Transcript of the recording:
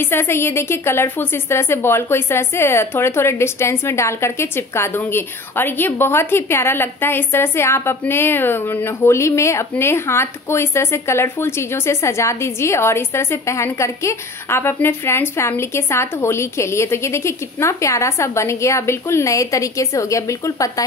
इस तरह से ये देखिए कलरफुल इस तरह से बॉल को इस तरह से थोड़े थोड़े डिस्टेंस में डाल करके चिपका दूंगी और ये बहुत ही प्यारा लगता है। इस तरह से आप अपने होली में अपने हाथ को इस तरह से कलरफुल चीजों से सजा दीजिए और इस तरह से पहन करके आप अपने फ्रेंड्स फैमिली के साथ होली खेलिए। तो ये देखिए कितना प्यारा सा बन गया, बिल्कुल नए तरीके से हो गया, बिल्कुल पता।